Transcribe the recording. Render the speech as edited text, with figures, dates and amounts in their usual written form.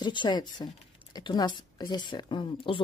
Встречается, это у нас здесь узор.